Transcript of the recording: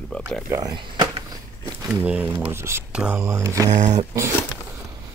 About that guy. And then where's the Skylines at?